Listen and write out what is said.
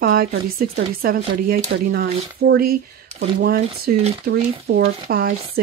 5, 36, 37, 38, 39, 40, 41, 2, 3, 4, 5, 6.